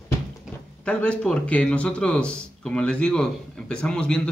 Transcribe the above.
Tal vez porque nosotros, como les digo, empezamos viendo